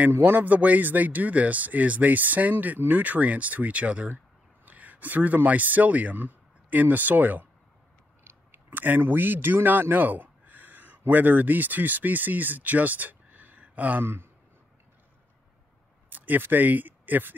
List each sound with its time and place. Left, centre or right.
0.2 s speech: right
8.2 s speech: right
16.1 s speech: right